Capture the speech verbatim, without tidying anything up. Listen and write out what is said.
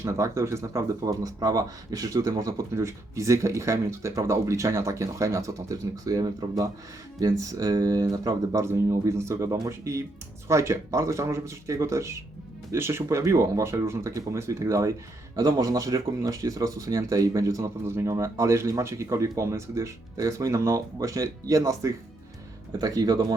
Tak? To już jest naprawdę poważna sprawa. Jeszcze tutaj można podpiąć fizykę i chemię, tutaj, prawda, obliczenia takie, no chemia, co tam też miksujemy, prawda? Więc yy, naprawdę bardzo mi miło widząc tę wiadomość i słuchajcie, bardzo chciałbym, żeby coś takiego też jeszcze się pojawiło, wasze różne takie pomysły i tak dalej. Wiadomo, że nasze drzewko umiejętności jest teraz usunięte i będzie to na pewno zmienione, ale jeżeli macie jakikolwiek pomysł, gdyż, tak jak wspominam, no właśnie jedna z tych takich wiadomości,